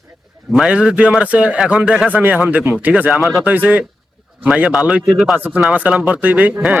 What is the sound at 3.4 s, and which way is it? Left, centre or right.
Speech, right.